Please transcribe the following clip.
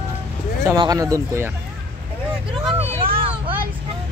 Sama ka na dun, kuya. Pero kami.